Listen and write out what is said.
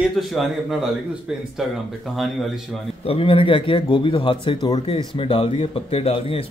ये तो शिवानी अपना डालेगी उस पर इंस्टाग्राम पे, कहानी वाली शिवानी। तो अभी मैंने क्या किया, गोभी तो हाथ से ही तोड़ के इसमें डाल दिए, पत्ते डाल दिए।